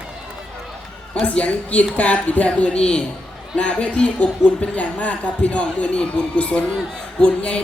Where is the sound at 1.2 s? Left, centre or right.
Left.